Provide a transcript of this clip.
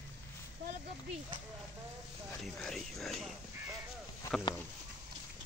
Bari, bari, bari.